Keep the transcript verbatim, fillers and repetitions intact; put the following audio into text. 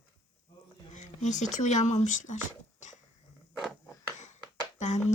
Neyse ki uyanmamışlar. Ben